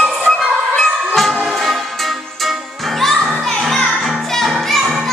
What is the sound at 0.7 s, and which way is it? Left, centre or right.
Music, centre.